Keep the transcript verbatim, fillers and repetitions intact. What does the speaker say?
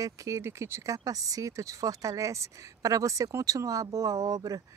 Aquele que te capacita, te fortalece para você continuar a boa obra.